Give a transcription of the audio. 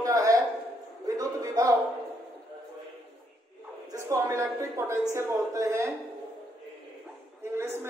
क्या है? विद्युत विभव, जिसको हम इलेक्ट्रिक पोटेंशियल बोलते हैं इंग्लिश में।